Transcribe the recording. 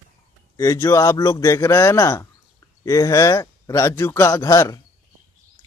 ये जो आप लोग देख रहे हैं ना, ये है राजू का घर।